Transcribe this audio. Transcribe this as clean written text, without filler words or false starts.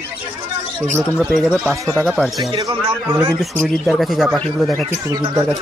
এগুলো তোমরা পেয়ে যাবে 500 টাকা পার পেয়ার। এগুলো কিন্তু সুরজিৎদার কাছে, যা পাখিগুলো দেখাচ্ছি সুরজিৎদার কাছে।